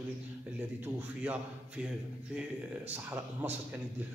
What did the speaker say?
الذي توفي في صحراء مصر، كان يدي.